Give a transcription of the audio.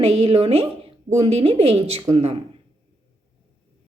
నెయ్యిలోనే బూందీని వేయించుకుందాం.